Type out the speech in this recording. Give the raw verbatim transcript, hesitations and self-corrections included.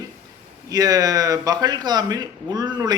பஹல்காமில் உள்நுழை.